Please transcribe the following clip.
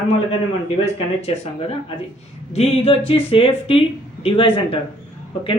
నార్మల్గానే మనం device connect చేస్తాం కదా, అది. ఇది వచ్చి సేఫ్టీ డివైస్ అంటారు, ఓకేనా.